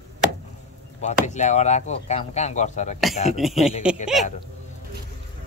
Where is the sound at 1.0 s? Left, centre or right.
Left.